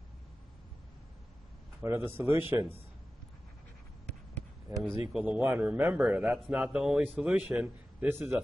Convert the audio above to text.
What are the solutions? M is equal to 1. Remember, that's not the only solution. This is a